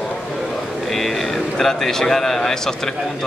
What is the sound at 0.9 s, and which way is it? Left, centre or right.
A man's voice, centre.